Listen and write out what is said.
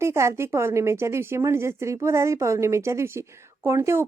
कार्तिक पौर्णिमेच्या दिवशी म्हणजेच त्रिपुरारी पौर्णिमेच्या दिवशी कोणते